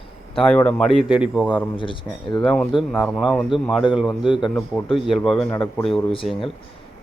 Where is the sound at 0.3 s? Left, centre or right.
Centre.